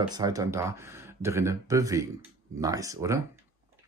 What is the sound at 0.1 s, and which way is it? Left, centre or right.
Speech, centre.